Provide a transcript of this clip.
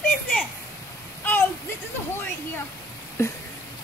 What is this? Oh, this is a hole right here.